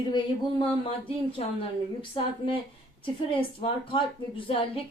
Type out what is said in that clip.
Zirveyi bulma, maddi imkanlarını yükseltme, Tiferes var, kalp ve güzellik.